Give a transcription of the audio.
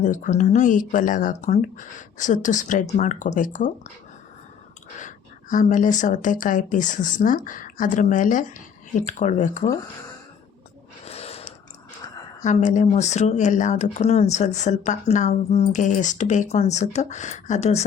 ಅದಕ್ಕೂ ಈಕ್ವಲಾಗಿ ಹಾಕ್ಕೊಂಡು ಸುತ್ತು ಸ್ಪ್ರೆಡ್ ಮಾಡ್ಕೋಬೇಕು. ಆಮೇಲೆ ಸೌತೆಕಾಯಿ ಪೀಸಸ್ನ ಅದ್ರ ಮೇಲೆ ಇಟ್ಕೊಳ್ಬೇಕು. ಆಮೇಲೆ ಮೊಸರು ಎಲ್ಲದಕ್ಕೂ ಒಂದು ಸ್ವಲ್ಪ ಸ್ವಲ್ಪ ನಮಗೆ ಎಷ್ಟು ಬೇಕು ಅನಿಸುತ್ತೋ ಅದು.